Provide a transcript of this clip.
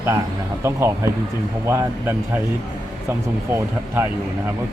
ต่างนะครับ ต้องขออภัยจริงๆ เพราะว่าดันใช้ Samsung Fold ถ่ายอยู่นะครับก็